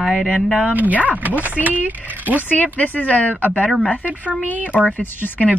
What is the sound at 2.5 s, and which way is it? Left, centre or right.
Speech, left.